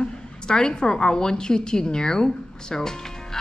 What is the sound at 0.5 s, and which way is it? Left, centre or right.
A woman's voice, centre.